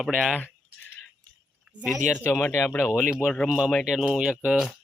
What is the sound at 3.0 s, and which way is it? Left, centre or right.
Speech, centre.